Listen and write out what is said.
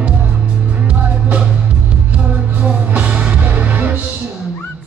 My book, Hardcore Vacation.